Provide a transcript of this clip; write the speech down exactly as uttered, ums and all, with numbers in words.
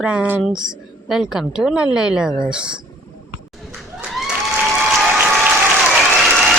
Friends, welcome to Nellai Lovers.